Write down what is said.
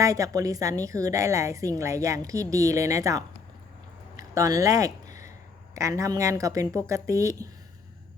ได้จากบริษัทนี้คือได้หลายสิ่งหลายอย่างตี้ดีเลยนะเจ้า ต๋อนแรกก๋านทำงานก็เป๋นปกติ